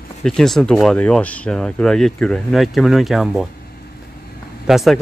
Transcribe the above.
Ikkinchisini tug'adi, yosh, kuragi ikki kurak. 12 million kam bor. Dastlabki.